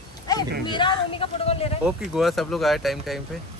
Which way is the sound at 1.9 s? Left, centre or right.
Centre.